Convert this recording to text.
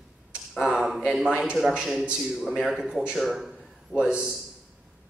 And my introduction to American culture was